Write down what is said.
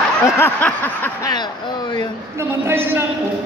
Oh, yeah. Namatay sila.